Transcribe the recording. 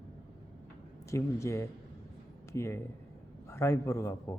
지금 이제 바람이 불어갖고.